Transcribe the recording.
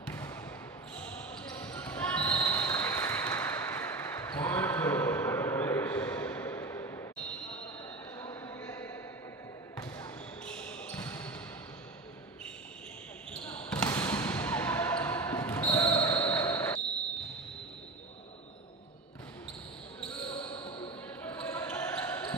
Point to High College.